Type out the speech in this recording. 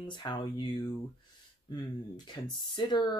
How you consider.